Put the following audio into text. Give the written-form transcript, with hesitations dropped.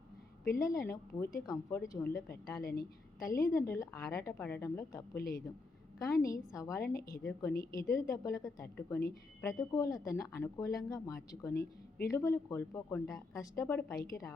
పిల్లలను పూర్తి కంఫర్ట్ జోన్లో పెట్టాలని తల్లిదండ్రులు ఆరాటపడటంలో తప్పులేదు. కానీ సవాళ్లను ఎదుర్కొని, ఎదురు దెబ్బలకు తట్టుకొని, ప్రతికూలతను అనుకూలంగా మార్చుకొని, విలువలు కోల్పోకుండా కష్టపడి పైకి.